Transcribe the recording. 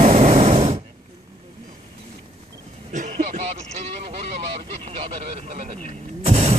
Mustafa abi seviyemi koruyorum abi. Geçince haber verirsen ben de çıkayım.